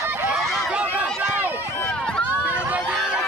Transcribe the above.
Go, go, go, go!